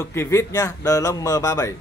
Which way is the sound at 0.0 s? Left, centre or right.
Centre.